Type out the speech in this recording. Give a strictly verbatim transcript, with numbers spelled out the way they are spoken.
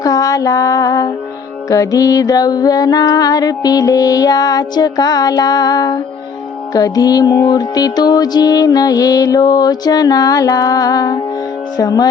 सुखाला, कधी द्रव्य ना अर्पिले याचकाला, कधी मूर्ती तुझी न ये लोचनाला. समर.